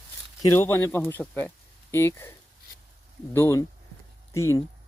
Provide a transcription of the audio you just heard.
हिरवं पाणी पाहू शकताय. 1, 2, 3.